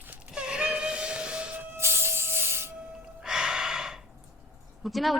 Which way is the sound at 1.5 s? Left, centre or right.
Right.